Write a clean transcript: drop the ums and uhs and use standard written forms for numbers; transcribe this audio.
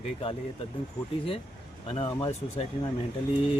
ગઈકાલે એ તદ્દન ખોટી છે અને અમારી સોસાયટીના મેન્ટલી.